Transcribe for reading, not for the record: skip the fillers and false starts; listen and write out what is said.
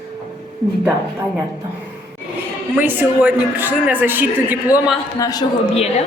Да, понятно. Ми сьогодні прийшли на защиту диплома нашого Біля.